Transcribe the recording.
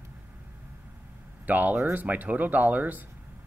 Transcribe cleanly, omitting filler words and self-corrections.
Dollars, my total dollars.